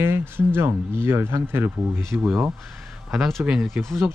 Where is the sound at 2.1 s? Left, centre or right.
Right.